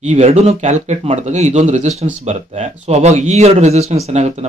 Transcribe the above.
ಇವೆರಡೂ ಕ್ಯಾಲ್ಕುಲೇಟ್ ಮಾಡಿದಾಗ ಇದೊಂದು ರೆಸಿಸ್ಟೆನ್ಸ್ ಬರುತ್ತೆ. ಸೊ ಅವಾಗ ಈ ಎರಡು ರೆಸಿಸ್ಟೆನ್ಸ್ ಏನಾಗುತ್ತೆ?